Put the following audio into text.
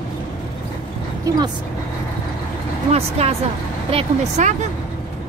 Aqui umas casas pré-começadas.